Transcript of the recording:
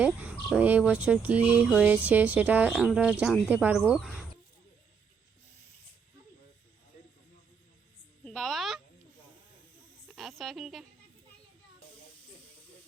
তো এই বছর কি হয়েছে সেটা আমরা জানতে পারবো। বাবা আসো এখানকার।